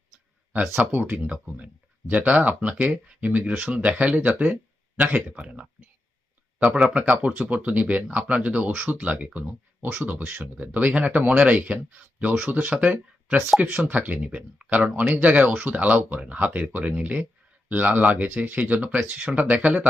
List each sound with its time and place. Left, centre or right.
0.5 s speech: right
6.8 s speech: centre
7.2 s speech: right